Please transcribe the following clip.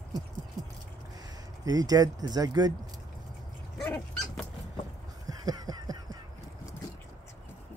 Hey, Ted, is that good?